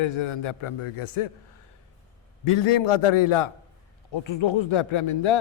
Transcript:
Dereceden deprem bölgesi. Bildiğim kadarıyla 39 depreminde.